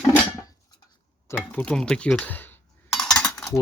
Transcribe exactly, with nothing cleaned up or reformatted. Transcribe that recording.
Так, потім такі от.